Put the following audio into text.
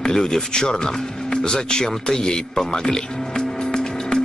Люди в черном зачем-то ей помогли.